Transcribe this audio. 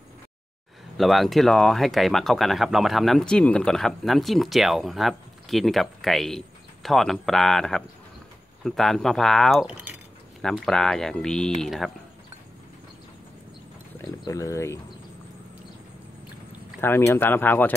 ระหว่างที่รอให้ไก่หมักเข้ากันนะครับเรามาทำน้ำจิ้มกันก่อนครับน้ำจิ้มแจ่วนะครับกินกับไก่ทอดน้ำปลานะครับ น้ำตาลมะพร้าว น้ำปลาอย่างดีนะครับ ใส่ลงไปเลย ถ้าไม่มีน้ำตาลมะพร้าวก็ใช้